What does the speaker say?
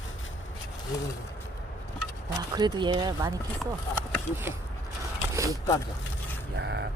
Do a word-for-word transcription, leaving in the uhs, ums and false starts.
와, 그래도 얘 많이 캤어. 육단. 야.